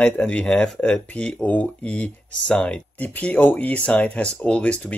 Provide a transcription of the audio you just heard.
And we have a PoE side. The PoE side has always to be